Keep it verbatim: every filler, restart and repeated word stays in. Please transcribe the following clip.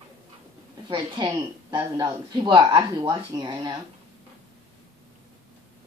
For ten thousand dollars. People are actually watching it right now.